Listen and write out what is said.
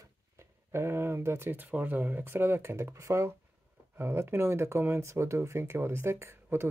And that's it for the extra deck and deck profile. Let me know in the comments what do you think about this deck, what do